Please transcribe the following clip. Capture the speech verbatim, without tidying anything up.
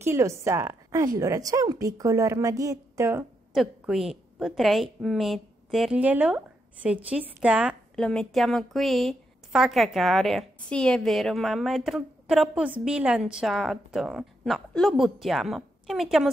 Chi lo sa? Allora, c'è un piccolo armadietto. Questo qui potrei metterglielo. Se ci sta, lo mettiamo qui. Fa cacare. Sì, è vero, mamma, è tro- troppo sbilanciato. No, lo buttiamo e mettiamo.